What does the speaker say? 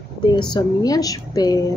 Desço as minhas pérolas.